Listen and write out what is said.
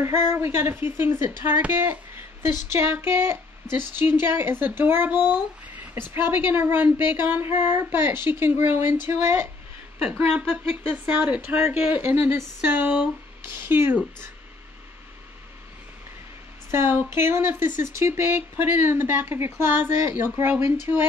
For her, we got a few things at Target. This jacket, this jean jacket is adorable. It's probably going to run big on her, but she can grow into it. But Grandpa picked this out at Target, and it is so cute. So, Kaylin, if this is too big, put it in the back of your closet. You'll grow into it.